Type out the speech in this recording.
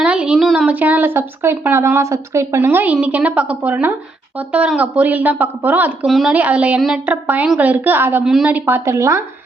இன்னும் நம்ம சேனலை சப்ஸ்கிரைப் பண்ணாதவங்களாம் சப்ஸ்கிரைப் பண்ணுங்கள். இன்றைக்கி என்ன பார்க்க போகிறோன்னா கொத்தவரங்காய் பொரியல் தான் பார்க்க போகிறோம். அதுக்கு முன்னாடி அதில் எண்ணற்ற பயன்கள் இருக்குது, அதை முன்னாடி பார்த்துடலாம்.